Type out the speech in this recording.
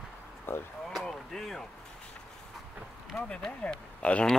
Oh, damn. How did that happen? I don't know.